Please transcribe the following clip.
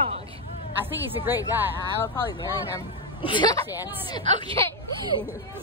I think he's a great guy. I would probably marry him. Give him a chance. Okay.